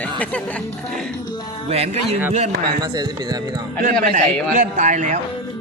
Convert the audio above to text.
แหวนก็ยืมเพื่อนมา มาเซลสิปินนะพี่น้อง เพื่อนไปไหนเพื่อนตายแล้ว